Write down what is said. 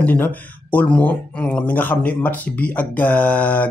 Indi na Olmo mi nga xam ne match bi ak.